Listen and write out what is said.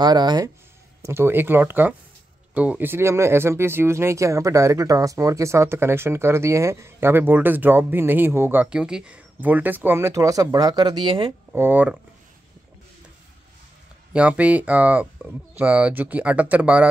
आ रहा है तो एक लॉट का, तो इसलिए हमने SMPS use नहीं किया। यहाँ पे डायरेक्टली ट्रांसफार्मर के साथ कनेक्शन कर दिए हैं। यहाँ पे वोल्टेज ड्रॉप भी नहीं होगा क्योंकि वोल्टेज को हमने थोड़ा सा बढ़ा कर दिए हैं। और यहाँ पे जो कि 7812।